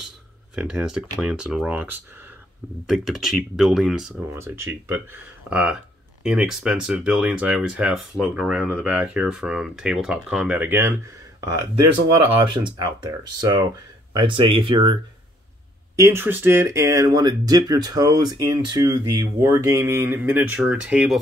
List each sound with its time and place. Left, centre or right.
0.6 s speech: centre
12.4 s speech: centre
16.0 s speech: centre